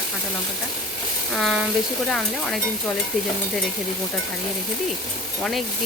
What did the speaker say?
কাঁচা লঙ্কাটা বেশি করে আনলে অনেক দিন চলে, ফ্রিজের মধ্যে রেখে দিই, গোটা ছাড়িয়ে রেখে দিই, অনেক।